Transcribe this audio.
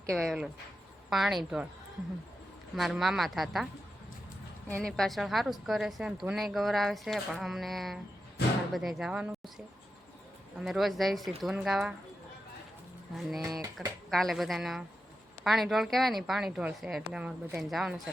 કહેવાય ઓલું પાણી ઢોળ. મારા મામા થતા, એની પાછળ સારું જ કરે છે અને ધૂને ગવરાવે છે, પણ અમને મારે બધાય જવાનું છે. અમે રોજ જઈએ છીએ ધૂન ગાવા અને કાલે બધાને પાણી ઢોળ કહેવાય ને, પાણી ઢોળ છે એટલે અમારે બધાને જવાનું છે.